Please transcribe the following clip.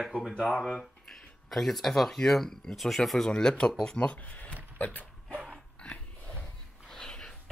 Kommentare. Kann ich jetzt einfach hier, zum Beispiel einfach so einen Laptop aufmachen.